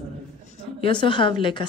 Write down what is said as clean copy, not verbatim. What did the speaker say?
You also have like a